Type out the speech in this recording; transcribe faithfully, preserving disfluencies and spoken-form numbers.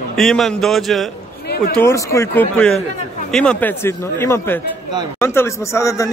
Iman dođe u Tursku i kupuje. Ima pet sitno, ima pet. Kontali smo sada da.